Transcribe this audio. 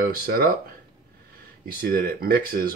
Setup. You see that it mixes